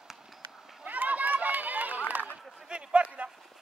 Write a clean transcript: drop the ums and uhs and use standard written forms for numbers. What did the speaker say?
Συμβαίνει, πάρ' την.